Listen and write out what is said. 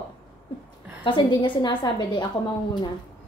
Kasi hindi niya sinasabi, di ako mangunguna.